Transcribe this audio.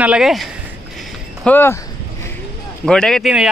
लगे हो घोड़े के 3000।